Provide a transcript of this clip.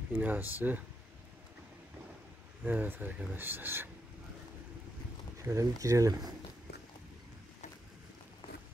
Binası. Evet arkadaşlar. Şöyle bir girelim.